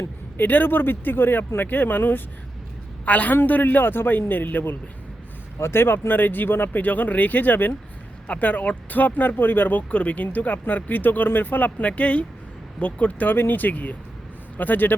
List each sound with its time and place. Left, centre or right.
0.3 s speech: left
3.1 s speech: left
5.6 s speech: left
8.3 s speech: left
9.9 s speech: left
13.3 s speech: left